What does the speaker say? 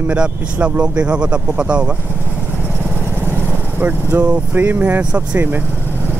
मेरा पिछला ब्लॉग देखा होगा तो आपको पता होगा, बट जो फ्रेम है सब सेम है।